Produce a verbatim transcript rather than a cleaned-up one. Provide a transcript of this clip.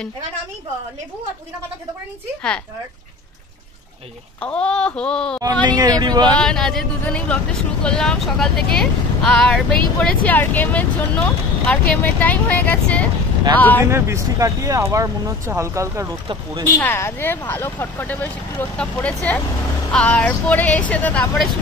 এখানে আমি লেবু আর পুদিনা পাতা থেতো করে নিচ্ছি। হ্যাঁ। ওহো, Morning everyone. আজ দুজনেই ব্লগটা শুরু করলাম সকাল থেকে, আর বেরিয়ে পড়েছি আর কেম এর জন্য। আর কেম এর টাইম হয়ে গেছে। এতদিনের বৃষ্টি কাটিয়ে আবার মনে হচ্ছে হালকা হালকা রোদটা পড়েছে। হ্যাঁ, আজ ভালো খটখটে বেশ একটু রোদটা পড়েছে। আর পরে এসে তো তারপরে।